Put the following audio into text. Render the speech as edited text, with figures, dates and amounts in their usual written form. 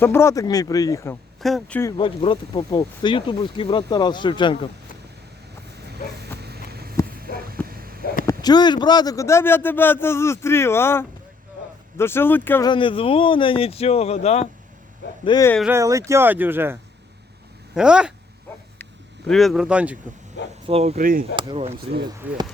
Та братик мій приїхав. Хе, чуєш, бач, братик попав. Це ютубовський брат Тарас Шевченко. Чуєш, братику, де б я тебе це зустрів, а? До Шелудька вже не дзвоне нічого, да? Диви, вже летять вже. А? Привіт, братанчику. Слава Україні. Героям привіт, привіт.